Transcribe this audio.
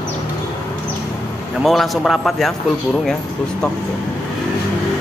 Yang mau langsung merapat ya, full burung ya, full stok.